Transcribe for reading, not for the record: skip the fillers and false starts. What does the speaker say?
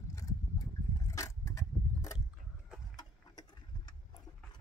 (no speech)